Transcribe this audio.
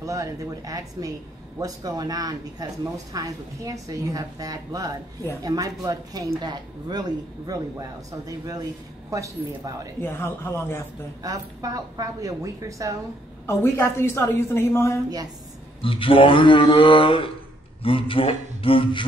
Blood, and they would ask me what's going on, because most times with cancer you have bad blood. Yeah. And my blood came back really, really well. So they really questioned me about it. Yeah, how long after? About probably a week or so. A week after you started using the HemoHIM? Yes. Did y'all hear that? Did